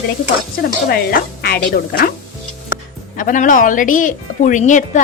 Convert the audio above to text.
ഇതിലേക്ക് കുറച്ച് നമുക്ക് വെള്ളം ആഡ് ചെയ്ത് കൊടുക്കണം. അപ്പോൾ നമ്മൾ ഓൾറെഡി പുഴുങ്ങിയെടുത്ത